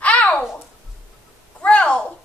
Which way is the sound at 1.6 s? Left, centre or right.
Centre.